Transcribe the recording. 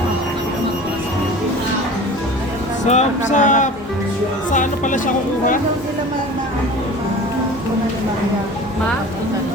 Sa ano pala siya kukuha? Daw sila ma. Ma?